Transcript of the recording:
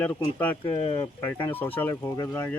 ಕುಂತಾಕ ಪೈಖಾನೆ ಶೌಚಾಲಯಕ್ಕೆ ಹೋಗೋದಾಗ.